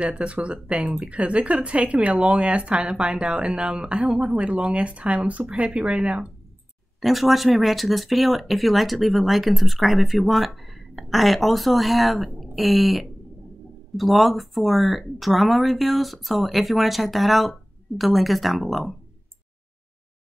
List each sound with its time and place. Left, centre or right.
0.0 s speech: centre
7.0 s speech: centre